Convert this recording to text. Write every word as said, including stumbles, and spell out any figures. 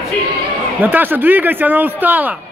Наташа, двигайся, она устала.